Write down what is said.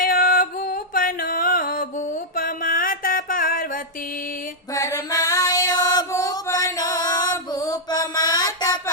ભૂપનો ભૂપ માતા પાર્વતી. ભરમાયો ભૂપનો ભૂપ માતા.